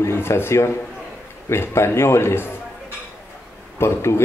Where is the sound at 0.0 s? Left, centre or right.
Left.